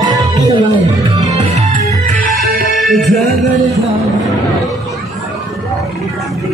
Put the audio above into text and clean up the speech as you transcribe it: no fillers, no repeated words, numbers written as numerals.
Jangan.